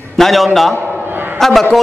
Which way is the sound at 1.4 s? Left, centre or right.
Centre.